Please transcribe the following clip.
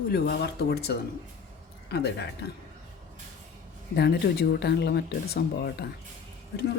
ഉലുവ വറുത്ത് പൊടിച്ചതാണ്, അതിടാം കേട്ടോ. ഇതാണ് രുചി കൂട്ടാനുള്ള മറ്റൊരു സംഭവം കേട്ടോ. ഒരു.